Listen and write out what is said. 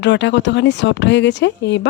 ডোটা কতখানি সফট হয়ে গেছে। এবার।